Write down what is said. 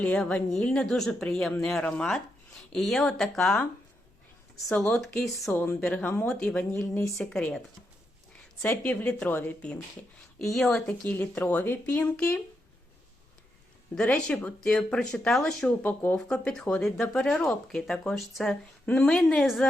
Ванільне, дуже приємний аромат. І є отака солодкий сон, бергамот і ванільний секрет. Це півлітрові пінки. І є отакі літрові пінки. До речі, прочитала, що упаковка підходить до переробки. Також це ми не